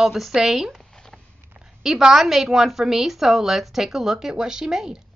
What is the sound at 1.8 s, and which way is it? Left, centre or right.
A woman's voice, centre.